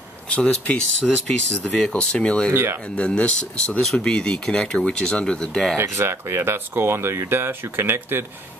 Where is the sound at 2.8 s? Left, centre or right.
Centre.